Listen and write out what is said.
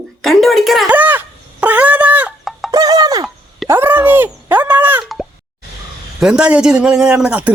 കണ്ടുപിടിക്കറ. പ്രഹ്ലാദ, പ്രഹ്ലാദ, എവിടാ നീ? എവിടാ? എന്താ ചേച്ചി നിങ്ങൾ ഇങ്ങനെ കിടന്ന് കത്ത്?